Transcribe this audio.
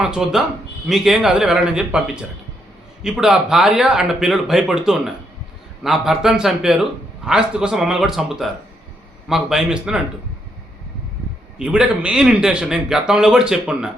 మనం చూద్దాం, మీకేం కాదులే వెళ్ళండి అని చెప్పి పంపించారట. ఇప్పుడు ఆ భార్య అండ్ పిల్లలు భయపడుతూ ఉన్నారు. నా భర్తను చంపారు, ఆస్తి కోసం మమ్మల్ని కూడా చంపుతారు, మాకు భయం వేస్తుందని అంటూ. ఈవిడకి మెయిన్ ఇంటెన్షన్, నేను గతంలో కూడా చెప్పున్నా.